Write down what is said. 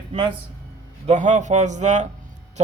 Etmez. Daha fazla.